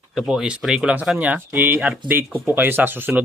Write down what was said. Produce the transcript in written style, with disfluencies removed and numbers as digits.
Ito po, i-spray ko lang sa kanya. I-update ko po kayo sa susunod.